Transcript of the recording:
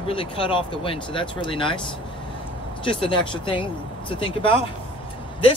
Really cut off the wind, so that's really nice. It's just an extra thing to think about. This